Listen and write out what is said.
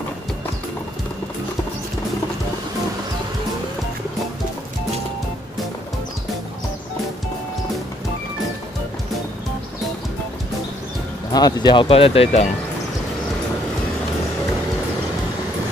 然后姐姐好乖在这里等。